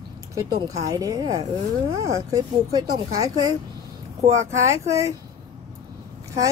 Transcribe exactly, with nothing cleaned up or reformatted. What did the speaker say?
เคยต้มขายเด้อเออ เคยปลูกเคยต้มขายเคย ขัวขายเคย ขาย